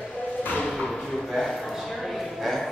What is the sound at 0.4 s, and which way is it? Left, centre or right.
Thump, left.